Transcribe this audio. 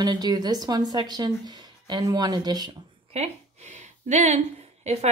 I'm going to do this one section and one additional, okay? Then if